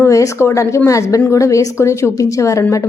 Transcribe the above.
వేసుకోవడానికి మా హస్బెండ్ కూడా వేసుకొని చూపించేవారు అనమాట.